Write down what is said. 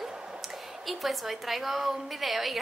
Y pues hoy traigo un video y